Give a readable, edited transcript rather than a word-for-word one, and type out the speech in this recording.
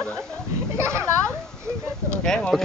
Okay.